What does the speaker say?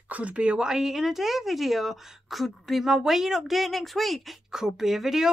Could be a what I eat in a day video. Could be my weighing update next week. Could be a video.